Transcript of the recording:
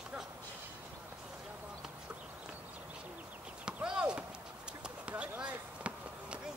Oh! Nice.